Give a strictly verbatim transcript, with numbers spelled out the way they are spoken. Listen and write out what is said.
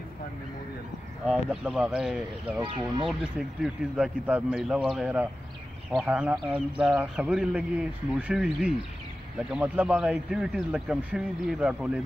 خان میموریل. او د مطلب هغه دغه کو نور د activities، دا کتاب میله وغیره، خو دا خبرې لږې slow شوې دي، لکه مطلب هغه activities لږ کم شوي دي، راټولېدل.